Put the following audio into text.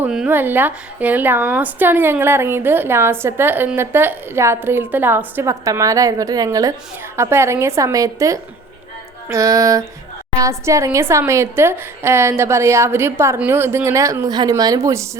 ഒന്നുമല്ല, ഞങ്ങൾ ലാസ്റ്റാണ് ഞങ്ങൾ ഇറങ്ങിയത്. ലാസ്റ്റത്തെ ഇന്നത്തെ രാത്രിയിലത്തെ ലാസ്റ്റ് ഭക്തന്മാരായിരുന്നു കേട്ടോ ഞങ്ങൾ. അപ്പോൾ ഇറങ്ങിയ സമയത്ത്, ലാസ്റ്റ് ഇറങ്ങിയ സമയത്ത് എന്താ പറയുക, അവർ പറഞ്ഞു ഇതിങ്ങനെ ഹനുമാൻ പൂജിച്ചത്.